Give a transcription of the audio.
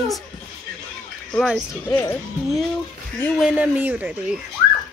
Line's still there. You win immunity.